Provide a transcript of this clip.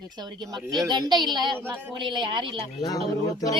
ಅವರಿಗೆ ಮಕ್ಕಳು ಗಂಡ ಇಲ್ಲ, ಮಕ್ಕಳಿಲ್ಲ, ಯಾರಿಲ್ಲ, ಅವರು ಒಬ್ಬರೇ.